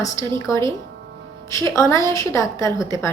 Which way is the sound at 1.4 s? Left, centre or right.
Centre.